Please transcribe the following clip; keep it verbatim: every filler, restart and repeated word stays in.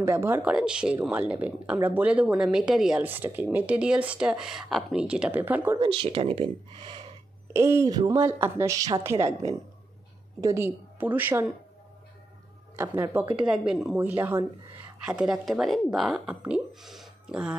ব্যবহার করেন সেই রুমাল নেবেন। আমরা বলে দেবো না মেটেরিয়ালসটা কি, মেটেরিয়ালসটা আপনি যেটা প্রেফার করবেন সেটা নেবেন। এই রুমাল আপনার সাথে রাখবেন। যদি পুরুষ হন আপনার পকেটে রাখবেন, মহিলা হন হাতে রাখতে পারেন, বা আপনি।